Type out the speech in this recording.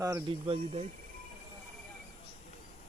আর ডিগবাজি দেয়।